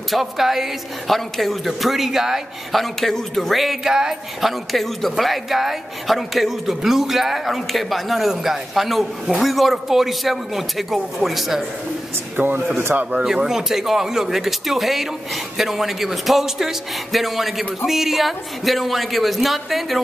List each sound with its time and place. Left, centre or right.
0.1 s a woman's voice: centre
3.9 s speech: centre
4.4 s a woman's voice: centre
12.4 s speech: right
13.1 s a woman's voice: centre